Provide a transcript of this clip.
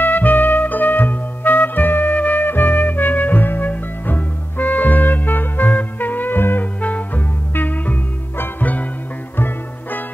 (no speech)